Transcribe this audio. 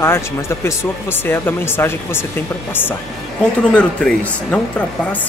Arte, mas da pessoa que você é, da mensagem que você tem para passar. Ponto número 3, não ultrapasse.